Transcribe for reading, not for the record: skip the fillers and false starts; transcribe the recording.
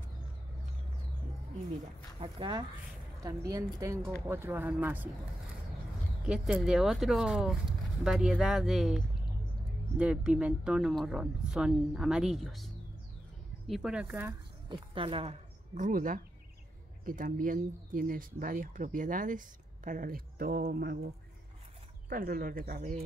Y mira, acá también tengo otros almácigos, que este es de otra variedad de pimentón o morrón, son amarillos. Y por acá está la ruda, que también tiene varias propiedades para el estómago, para el dolor de cabeza.